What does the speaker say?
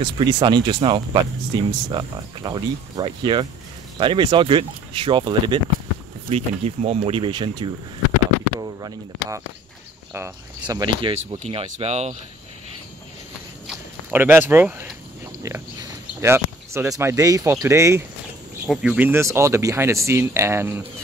It's pretty sunny just now, but seems cloudy right here. But anyway, it's all good. Show off a little bit. Hopefully, can give more motivation to people running in the park. Somebody here is working out as well. All the best, bro. Yeah. Yep. So that's my day for today. Hope you witness all the behind the scene and